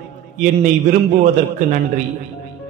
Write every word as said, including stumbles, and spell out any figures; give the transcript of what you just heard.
என்னை விரும்புவதற்கு நன்றி.